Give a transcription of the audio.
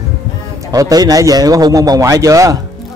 Ủa tí nãy về có hôn ông bà ngoại chưa?